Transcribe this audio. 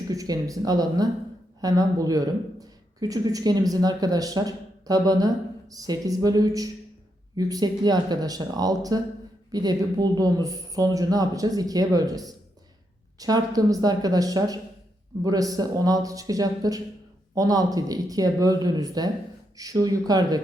Üçgenimizin alanını hemen buluyorum. Küçük üçgenimizin arkadaşlar tabanı 8 bölü 3, yüksekliği arkadaşlar 6. Bir de bir bulduğumuz sonucu ne yapacağız? 2'ye böleceğiz. Çarptığımızda arkadaşlar burası 16 çıkacaktır. 16'yı da 2'ye böldüğünüzde şu yukarıdaki